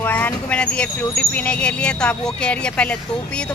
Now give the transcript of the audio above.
अयान को मैंने दिए फ्रूटी पीने के लिए, तो अब वो कह रही है पहले तू पी, तो।